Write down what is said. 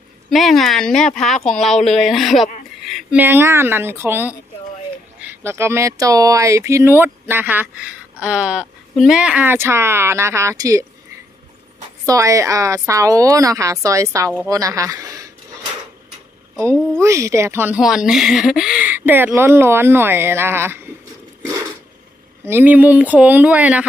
แม่งานแม่พระของเราเลยนะแบบ แม่งานนั่นของ แล้วก็แม่จอยพี่นุชนะคะ คุณแม่อาชานะคะที่ ซอยเสานะคะซอยเสานะคะ โอ้ยแดดร้อนๆ แดดร้อนๆหน่อยนะคะ อันนี้มีมุมโค้งด้วยนะคะ